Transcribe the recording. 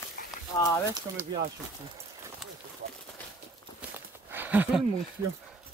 Ah, adesso mi piace qui. Sul muschio.